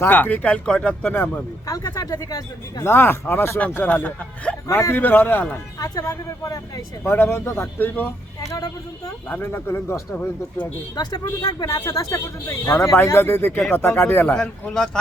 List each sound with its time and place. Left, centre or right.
0.0 s speech: left
1.6 s speech: left
2.8 s speech: left
4.7 s speech: left
4.9 s speech: left
5.8 s speech: left
7.0 s speech: left
8.4 s speech: left
9.3 s speech: left
10.9 s speech: left
14.3 s speech: centre